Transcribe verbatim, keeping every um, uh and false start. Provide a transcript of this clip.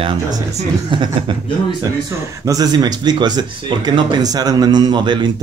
Amo, así, así. Yo no visualizo. No sé si me explico, es, sí, ¿por qué no pensar en un modelo?